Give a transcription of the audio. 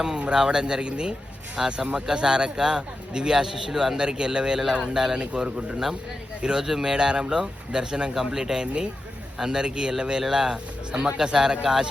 రావడం జరిగింది. ఆ సమ్మక్క సారక్క దివ్యాశిష్యులు అందరికీ ఎల్లవేళలా ఉండాలని కోరుకుంటున్నాం. ఈరోజు మేడారంలో దర్శనం కంప్లీట్ అయింది. అందరికీ ఎల్లవేళలా సమ్మక్క సారక్క.